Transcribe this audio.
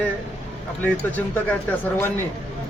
आपले हितचिंतक आहेत त्या सर्वांनी.